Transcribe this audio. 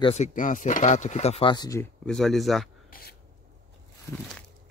Eu sei que tem um acetato aqui, tá fácil de visualizar.